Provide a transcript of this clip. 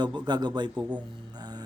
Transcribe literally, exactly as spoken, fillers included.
gagabay po kung uh,